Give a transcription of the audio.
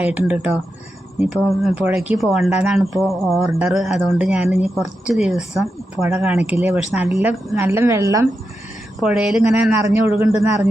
ആയിട്ടുണ്ട് കേട്ടോ. ഇനിയിപ്പോൾ പുഴയ്ക്ക് പോകണ്ടെന്നാണ് ഇപ്പോൾ ഓർഡർ. അതുകൊണ്ട് ഞാനിനി കുറച്ച് ദിവസം പുഴ കാണിക്കില്ലേ. പക്ഷെ നല്ല നല്ല വെള്ളം പുഴയിൽ ഇങ്ങനെ നിറഞ്ഞൊഴുകുന്നുണ്ടെന്ന്.